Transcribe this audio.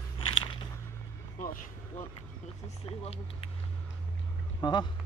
Watch, what? What's the sea level? Huh?